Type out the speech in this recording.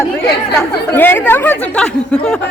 एकदमच.